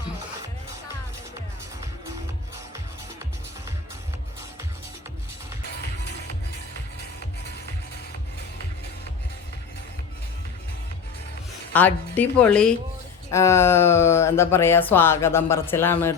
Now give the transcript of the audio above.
അടിപൊളി എന്താ പറയുക, സ്വാഗതം പറച്ചിലാണ്.